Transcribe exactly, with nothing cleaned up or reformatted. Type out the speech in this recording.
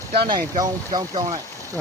တတ်နိုင်ပြောင်းပြောင်းပြောင်းလိုက်။